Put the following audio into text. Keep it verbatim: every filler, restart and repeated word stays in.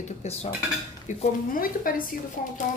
Pessoal. Ficou muito parecido com o tom.